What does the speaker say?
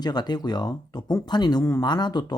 문제가 되고요. 또 봉판이 너무 많아도 또